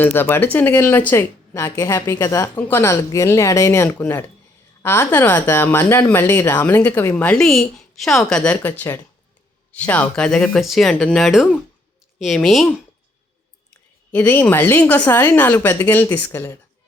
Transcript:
గిన్నెలతో పాటు చిన్న గిన్నెలు వచ్చాయి, నాకే హ్యాపీ కదా, ఇంకో 4 గిన్నెలు యాడ్ అయినాయి అనుకున్నాడు. ఆ తర్వాత మర్నాడు మళ్ళీ రామలింగ కవి మళ్ళీ షావుకార్ దగ్గరికి వచ్చాడు. షావుకార్ దగ్గరికి వచ్చి అంటున్నాడు, ఏమి ఇది మళ్ళీ ఇంకోసారి 4 పెద్ద గిన్నెలు తీసుకెళ్ళాడు.